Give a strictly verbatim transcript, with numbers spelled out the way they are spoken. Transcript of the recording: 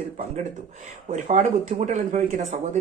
പങ്കെടുത്തു. ഒരുപാട് ബുദ്ധിമുട്ടുകൾ അനുഭവിക്കുന്ന സഹോദരി.